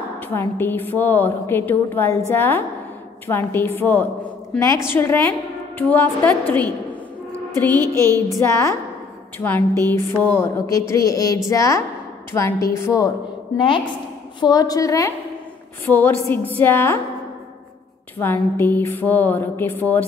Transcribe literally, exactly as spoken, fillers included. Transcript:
twenty-four. Okay, two twelves are twenty-four. Next children, two after three. three eights are twenty-four. Okay, three eights are twenty-four. Next, four children, four six are twenty-four. Okay, four.